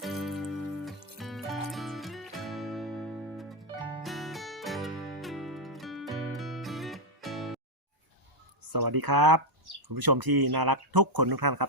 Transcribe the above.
สวัสดีครับ คุณผู้ชมที่น่ารักทุกคนทุกท่านครับ